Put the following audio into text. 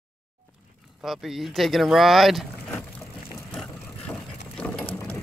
Puppy, you taking a ride?